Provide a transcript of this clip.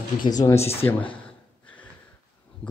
Вентиляционной системы.